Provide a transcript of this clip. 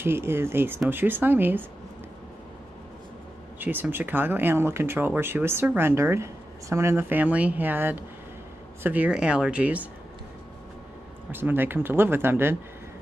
She is a Snowshoe Siamese. She's from Chicago Animal Control, where she was surrendered. Someone in the family had severe allergies, or someone that come to live with them did.